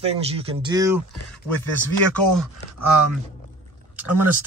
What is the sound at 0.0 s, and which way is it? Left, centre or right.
Speech, centre.